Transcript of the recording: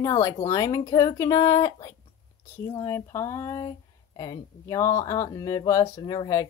No, like lime and coconut, like key lime pie. And y'all out in the Midwest have never had